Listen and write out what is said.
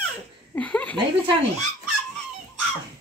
नहीं बिछानी।